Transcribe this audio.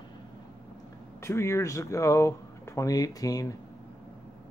2 years ago, 2018,